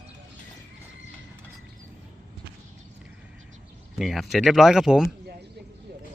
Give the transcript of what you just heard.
นี่ครับเสร็จเรียบร้อยครับผม